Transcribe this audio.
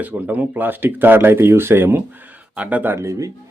చేసుకుంటాము. ప్లాస్టిక్ తాడులు అయితే యూస్ చేయము, అడ్డ తాడులు ఇవి.